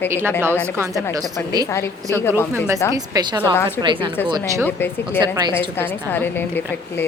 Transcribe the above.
ఇట్లా blouse concept వస్తుంది. So group మెంబర్స్కి special offer price అనుకోవచ్చు. ఒకసారి ప్రైస్ చూపిస్తాను. సారీలో ఏం డిఫెక్ట్ లేదు.